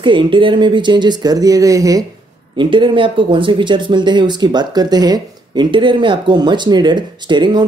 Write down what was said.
इसके इंटीरियर में भी चेंजेस कर दिए गए हैं। इंटीरियर में आपको कौन से फीचर्स मिलते हैं उसकी बात करते हैं। इंटीरियर में आपको much needed steering mount.